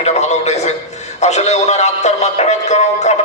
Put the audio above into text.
ভালো উঠেছেন। আসলে ওনার আত্মার মাগফিরাত করুক।